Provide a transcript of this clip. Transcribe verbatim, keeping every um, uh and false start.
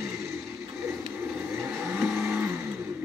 (no speech)